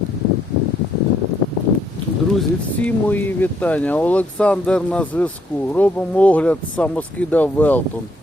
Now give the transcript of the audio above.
Друзі, всі мої вітання. Олександр на зв'язку. Робимо огляд самоскида Велтон.